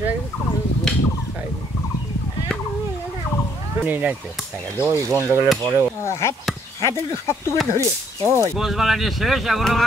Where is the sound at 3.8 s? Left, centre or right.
Right.